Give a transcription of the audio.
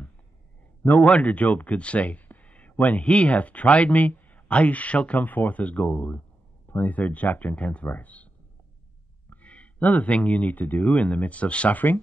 No wonder Job could say, "When he hath tried me, I shall come forth as gold." 23rd chapter and 10th verse. Another thing you need to do in the midst of suffering.